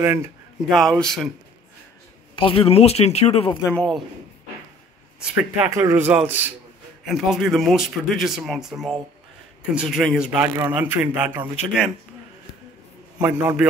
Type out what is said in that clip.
And Gauss, and possibly the most intuitive of them all. Spectacular results, and possibly the most prodigious amongst them all, considering his background, untrained background, which again might not be